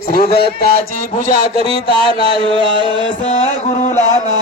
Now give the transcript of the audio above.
श्री दत्ताची पूजा करिता नाही आळस गुरुला.